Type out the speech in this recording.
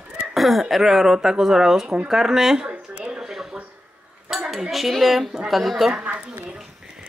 Agarró tacos dorados con carne y chile, un caldito.